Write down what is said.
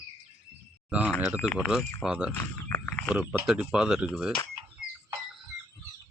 தான் இடத்துக்கு வர்ற பாதை. ஒரு 10 அடி பாதை இருக்குது.